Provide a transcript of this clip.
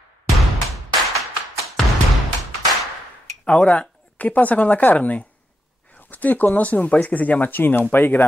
Ahora, ¿qué pasa con la carne? Ustedes conocen un país que se llama China, un país grande.